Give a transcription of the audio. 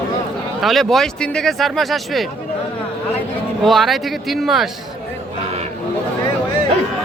তাহলে বয়স 3 থেকে 4 মাস আসবে। ও, 2.5 থেকে 3 মাস।